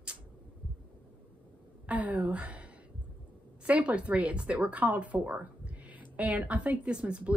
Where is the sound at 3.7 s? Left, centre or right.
Right.